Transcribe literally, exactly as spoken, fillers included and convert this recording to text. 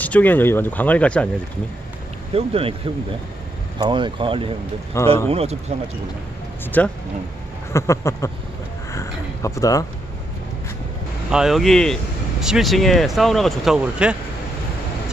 쪽에는 여기 완전 광안리 같지 않냐 느낌이? 해운대라니까 해운대. 광안리, 광안리 해운대. 어. 나 오늘 어차피 부산 갈지 몰라. 진짜? 응. 바쁘다. 아, 여기 십일 층에 사우나가 좋다고 그렇게?